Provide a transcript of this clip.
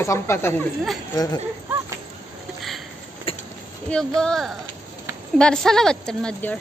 Sampath. ಯಬ್ಬ, ಬರ್ಸಲ ಬತ್ತನ್ Madhya.